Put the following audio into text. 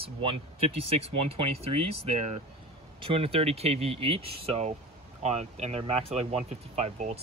156 123s. They're 230 kV each, and they're max at like 155 volts.